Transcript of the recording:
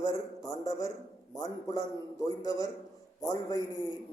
தாண்டவர் மாண்புலந்தோய்ந்தவர் வாழ்வை நீ.